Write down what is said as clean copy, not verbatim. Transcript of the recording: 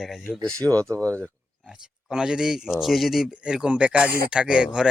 বেশিও হতে পারে। আচ্ছা, কোনো যদি কেউ যদি এরকম বেকার যদি থাকে ঘরে।